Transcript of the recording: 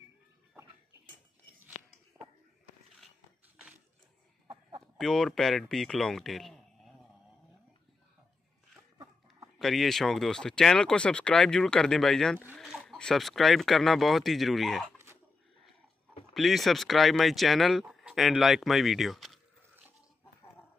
Pure parrot beak long tail. करिए शौक दोस्तों। चैनल को सब्सक्राइब जरूर कर दें भाईजान, सब्सक्राइब करना बहुत ही ज़रूरी है। Please subscribe my channel and like my video.